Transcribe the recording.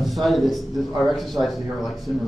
Side of this, our exercises here are like simulated.